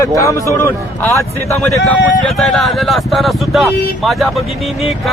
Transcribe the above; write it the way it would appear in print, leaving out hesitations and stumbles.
काम सोडून आज शेतामध्ये कापूस वेचायला आलेला असताना सुद्धा माझ्या भगिनींनी.